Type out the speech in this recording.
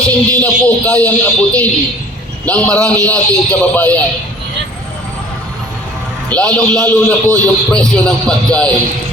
Hindi na po kayang abutin ng marami nating kababayan. Lalong-lalo na po yung presyo ng pagkain.